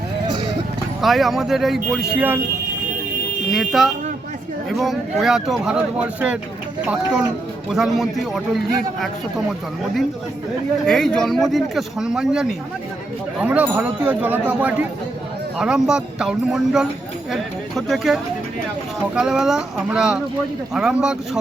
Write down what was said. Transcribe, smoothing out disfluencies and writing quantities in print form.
তাই আমাদের এই বর্ষিয়ান নেতা এবং প্রয়াত ভারতবর্ষের প্রাক্তন প্রধানমন্ত্রী অটলজির 100তম জন্মদিন, এই জন্মদিনকে সম্মান জানিয়ে আমরা ভারতীয় জনতা পার্টি আরামবাগ টাউন মণ্ডল এর পক্ষ থেকে সকালবেলা আমরা আরামবাগ।